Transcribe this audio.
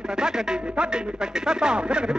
తక దిమి తదిమి తకిట తాం.